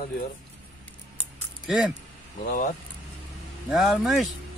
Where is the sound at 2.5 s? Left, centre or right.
Left.